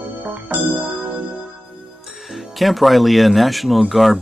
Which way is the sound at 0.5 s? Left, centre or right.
Right.